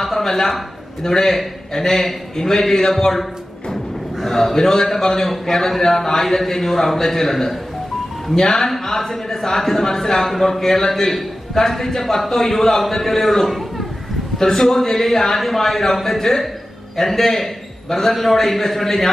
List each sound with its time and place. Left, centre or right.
0.0 s speech: centre